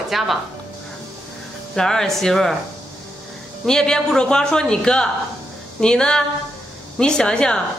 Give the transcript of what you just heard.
家吧。老二媳妇儿，你也别顾着光说你哥，你呢？你想想。